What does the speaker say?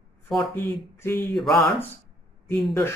43 runs, 3.